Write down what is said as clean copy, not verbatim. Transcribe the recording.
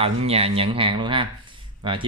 Tận nhà nhận hàng luôn ha. Và.